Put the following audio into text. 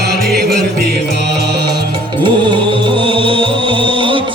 देवा. ओ.